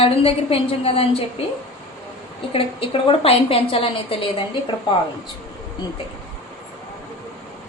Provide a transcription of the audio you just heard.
నడుము దగ్గర పెంచాం కదా అని చెప్పి ఇక్కడ కూడా పైన పెంచాలని అయితే లేదండి. ఇక్కడ పావు ఇంచు అంతే.